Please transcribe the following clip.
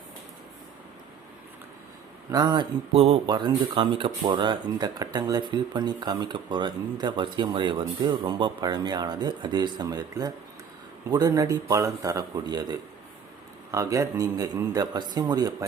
நான் இப்போது வரைந்து காமிக்க போகிற இந்த கட்டங்களை ஃபில் பண்ணி காமிக்க போகிற இந்த வசிய முறை ரொம்ப பழமையானது, அதே சமயத்தில் உடனடி பலன் தரக்கூடியது. ஆக நீங்கள் இந்த வசிய முறையை